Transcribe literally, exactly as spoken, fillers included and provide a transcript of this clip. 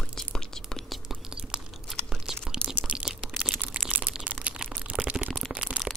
Punchi, punchi, punchi, punchi. Punchi, punchi, punchi, punchi, punchi, punchi, punchi, punchi.